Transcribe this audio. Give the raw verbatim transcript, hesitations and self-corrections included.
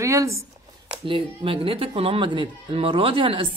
ل magnetic و non magnetic. المرة دي هنقسم.